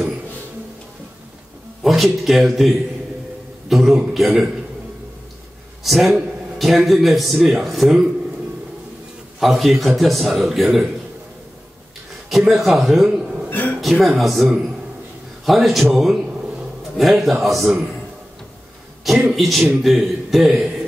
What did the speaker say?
Vakit geldi, durul gönül. Sen kendi nefsini yaktın, hakikate sarıl gönül. Kime kahrın, kime nazın, hani çoğun, nerede azın? Kim içindi de.